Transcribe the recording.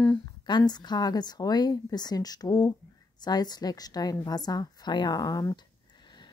Ganz karges Heu, bisschen Stroh, Salz, Leckstein, Wasser, Feierabend.